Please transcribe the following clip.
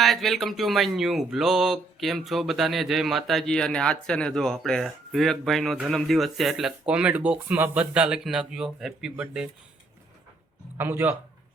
Welcome to my new blog. કેમ છો બધાને? જય માતાજી. અને આજ છે ને જો આપણે વિવેકભાઈનો જન્મદિવસ છે, એટલે કોમેન્ટ બોક્સમાં બધા લખી નાખજો હેપી બર્થડે. આમ જો.